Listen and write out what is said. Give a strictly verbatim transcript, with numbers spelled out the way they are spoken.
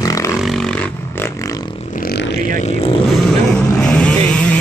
Quem aqui não?